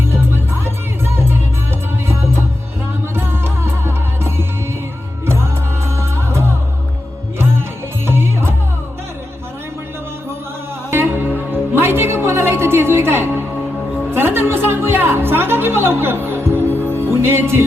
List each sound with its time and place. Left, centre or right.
0.0 s music: right
3.2 s music: right
8.0 s music: right
10.9 s music: right
16.6 s music: left
16.9 s music: right